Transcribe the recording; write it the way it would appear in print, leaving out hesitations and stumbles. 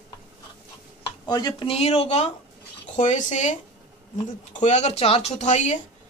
और ये पनीर होगा खोए से, मतलब खोया अगर 4/4 है।